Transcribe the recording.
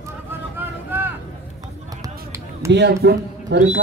Mia Pun Karisma.